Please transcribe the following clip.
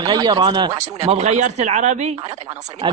أغير، أنا ما بغيرت العربي. عرض العناصر.